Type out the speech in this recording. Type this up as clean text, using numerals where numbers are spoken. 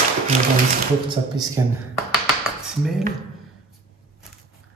Nur ganz kurz ein bisschen das Mehl.